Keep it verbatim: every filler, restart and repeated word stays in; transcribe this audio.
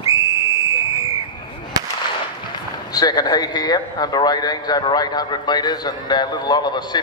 Second heat here, under eighteens, over eight hundred metres, and uh, little Oliver.